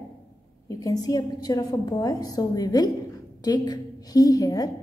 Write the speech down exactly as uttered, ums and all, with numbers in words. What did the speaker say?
You can see a picture of a boy, so we will tick he here.